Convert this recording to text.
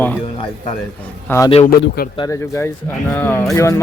આવતા રહેતા. હા, એવું બધું કરતા રહેજો ગાઈસ. અને ઇવન.